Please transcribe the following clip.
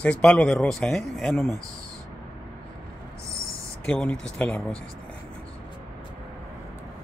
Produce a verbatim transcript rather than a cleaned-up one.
Es palo de rosa, ¿eh? Vean nomás. Qué bonita está la rosa esta.